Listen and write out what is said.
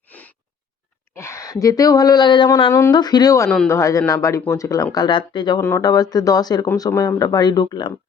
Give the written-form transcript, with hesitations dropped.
যেতেও ভালো লাগে যেমন আনন্দ, ফিরেও আনন্দ হয় যে না বাড়ি পৌঁছে গেলাম। কাল রাত্রে যখন 9টা বাজতে 10 এরকম সময় আমরা বাড়ি ঢুকলাম।